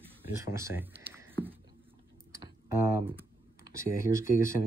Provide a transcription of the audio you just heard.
I just want to say. So yeah, here's Gigason.